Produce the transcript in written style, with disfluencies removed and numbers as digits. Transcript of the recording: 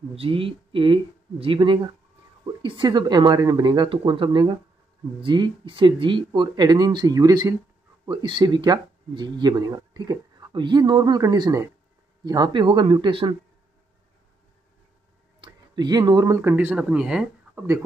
GAG बनेगा। और इससे जब mRNA बनेगा तो कौन सा बनेगा, जी, इससे जी और एडेनिन से यूरेसिल और इससे भी क्या जी, ये बनेगा, ठीक है। अब ये नॉर्मल कंडीशन है, यहाँ पे होगा म्यूटेशन, तो ये नॉर्मल कंडीशन अपनी है। अब देखो।